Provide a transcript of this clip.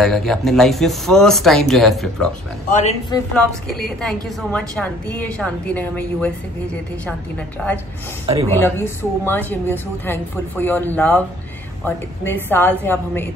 कि आपने लाइफ में फर्स्ट टाइम जो है फ्लिप फ्लॉप्स पहने। और इन फ्लिप फ्लॉप्स के लिए thank you so much Shanti. ये शांति ने हमें यूएस से भेजे थे, शांति नटराज। अरे We love you so much and we are so thankful for your love. और इतने साल से आप हमें।